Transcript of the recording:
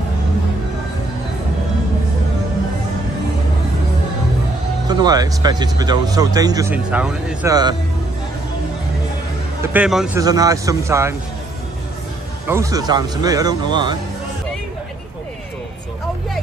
Don't know why I expected to be so dangerous in town. It is, the beer monsters are nice sometimes. Most of the time to me, I don't know why. Oh yeah.